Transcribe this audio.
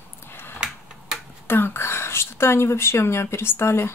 Так, что-то они вообще у меня перестали.